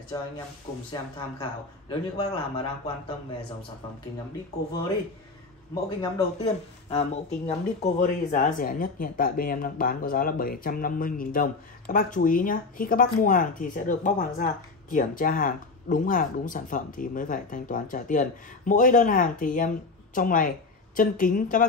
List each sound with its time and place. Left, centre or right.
0.1 s a man's voice: centre
1.4 s a man's voice: centre
5.9 s a man's voice: centre